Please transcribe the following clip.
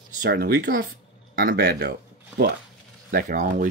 Starting the week off on a bad note, but that can always